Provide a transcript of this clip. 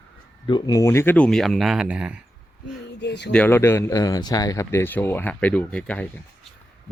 ดูงูนี่ก็ดูมีอำนาจนะฮะ มีเดโช เดี๋ยวเราเดินเออใช่ครับเดโชฮะไปดูใกล้ๆกัน